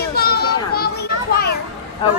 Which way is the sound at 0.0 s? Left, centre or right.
Left.